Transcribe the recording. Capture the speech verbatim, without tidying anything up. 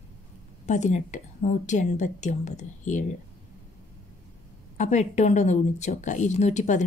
പതിനെട്ട്, നൂറ്റി എൺപത്തി ഒമ്പത്, ഏഴ്. അപ്പോൾ എട്ട് കൊണ്ടൊന്ന് ഗുണിച്ച് നോക്കുക. ഇരുന്നൂറ്റി പതിനെട്ട്.